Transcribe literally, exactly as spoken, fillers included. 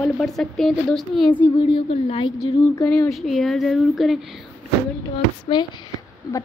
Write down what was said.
बढ़ सकते हैं। तो दोस्तों ऐसी वीडियो को लाइक ज़रूर करें और शेयर ज़रूर करें, कमेंट बॉक्स में।